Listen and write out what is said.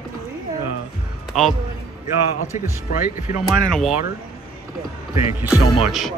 I'll take a Sprite if you don't mind, and a water. Thank you so much.